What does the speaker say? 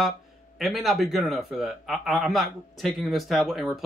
It may not be good enough for that. I'm not taking this tablet and replacing